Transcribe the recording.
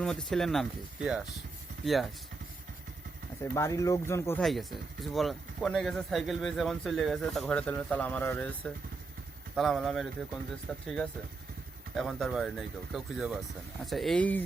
মধ্যে ছেলের নাম কি? পিয়াস। পিয়াস। আচ্ছা, বাড়ির লোকজন কোথায় গেছে কিছু বল? কোনে গেছে, সাইকেল পেয়েছে, এখন চলে গেছে। তা ঘরে তাহলে তালা মারা রয়েছে, তালা মালা মেরে থেকে কোন চেষ্টা ঠিক আছে, এখন তার বাড়ি নেই, কেউ কেউ খুঁজে পাচ্ছে না। আচ্ছা, এই।